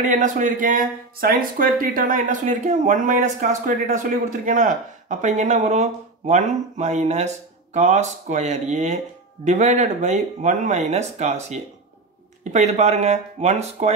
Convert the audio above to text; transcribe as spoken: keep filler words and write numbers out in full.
என்ன சொல்லியிருக்கேன்? Sine square டீட்டானா என்ன சொல்லியிருக்கேன்? One minus cos square theta சொல்லி கொடுத்துருக்கேனா? அப்போ இங்கே என்ன வரும்? One minus cos square A divided by one minus cos A. இப்போ இது பாருங்க, ஒன் ஸ்கொயர்.